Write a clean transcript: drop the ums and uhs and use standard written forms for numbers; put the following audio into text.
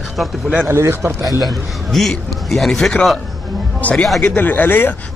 اخترت فلان، أنا ليه اخترت علان. دي يعني فكرة سريعة جدا للآلية.